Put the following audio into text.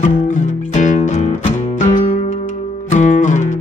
(no speech)